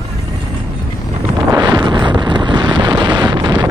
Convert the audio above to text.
(no speech)